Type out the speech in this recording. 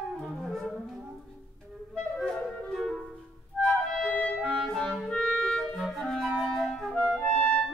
(no speech)